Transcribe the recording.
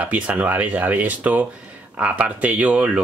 La pieza no, a ver, esto, aparte yo